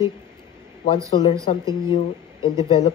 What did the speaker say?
Wants to learn something new and develop.